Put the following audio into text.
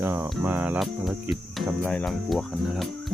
ก็มารับภารกิจทำลายรังปลวกกันนะครับ